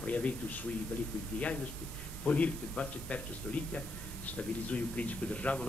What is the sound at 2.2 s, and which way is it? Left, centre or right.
A man's voice, left.